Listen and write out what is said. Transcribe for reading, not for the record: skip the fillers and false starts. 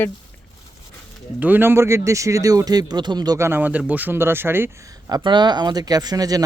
2 নম্বর gate দিয়ে সিঁড়ি দিয়ে উঠেই প্রথম দোকান আমাদের বসুন্ধরা শাড়ি। আপনারা আমাদের ক্যাপশনে যে